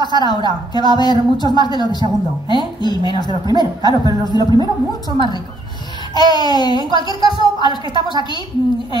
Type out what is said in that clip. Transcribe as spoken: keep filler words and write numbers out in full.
Pasar ahora, que va a haber muchos más de los de segundo, ¿eh? Y menos de los primeros, claro, pero los de lo primero mucho más ricos. Eh, en cualquier caso, a los que estamos aquí, eh,